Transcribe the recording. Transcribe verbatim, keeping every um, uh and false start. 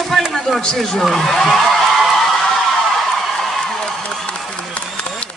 Πάλι να το αξίζω.